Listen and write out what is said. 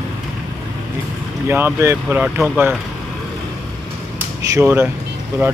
यहाँ पे पराठों का शोर है।